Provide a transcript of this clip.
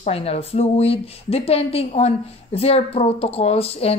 Spinal fluid, depending on their protocols.